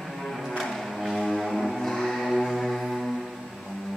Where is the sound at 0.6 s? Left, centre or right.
Centre.